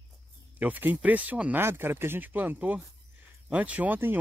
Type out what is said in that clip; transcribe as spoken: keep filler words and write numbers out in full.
Eu fiquei impressionado, cara, porque a gente plantou anteontem.